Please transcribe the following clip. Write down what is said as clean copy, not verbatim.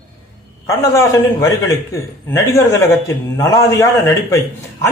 கண்ணதாசனின் வரிகளுக்கு நடிகர் திலகத்தின் நலாதியான நடிப்பை.